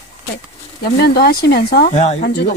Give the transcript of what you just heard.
네, 옆면도 하시면서 야, 반주도.